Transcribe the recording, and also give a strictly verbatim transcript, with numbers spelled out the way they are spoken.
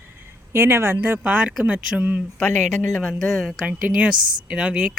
ஏன்னா வந்து பார்க்கு மற்றும் பல இடங்களில் வந்து கண்டினியூஸ் ஏதாவது.